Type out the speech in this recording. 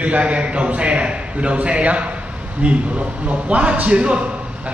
Cho anh em đầu xe này, từ đầu xe nhá, nhìn nó quá là chiến luôn.